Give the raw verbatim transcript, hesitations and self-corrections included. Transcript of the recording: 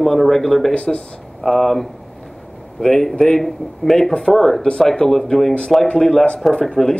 On a regular basis. Um, they, they may prefer the cycle of doing slightly less perfect release.